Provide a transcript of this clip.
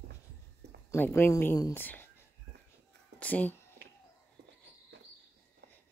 My green beans. See?